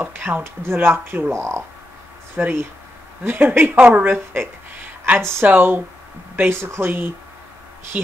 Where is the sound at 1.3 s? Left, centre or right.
Right.